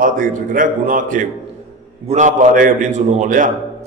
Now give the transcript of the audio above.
பார்த்துக்கிட்டு இருக்கிற குணா கேவ், குணா பாறை அப்படின்னு சொல்லுவோம் இல்லையா?